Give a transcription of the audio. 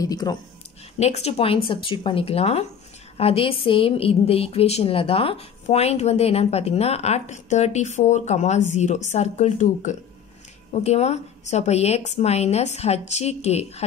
எழுதிக்கிறோம். Next point substitute பண்ணிக்கலாம். அதே சேம் இந்த ஈக்குவேஷனில் தான் பாயிண்ட் வந்து என்னன்னு பார்த்தீங்கன்னா at 34, 0 circle 2க்கு. ஓகேவா? ஸோ அப்போ X minus H K.